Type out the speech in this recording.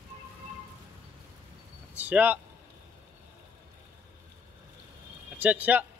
अच्छा अच्छा अच्छा।